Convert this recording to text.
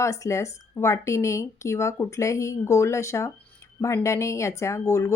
असल्यास वाटीने किंवा कुठल्याही गोल अशा भांड्याने याच्या गोल गोल.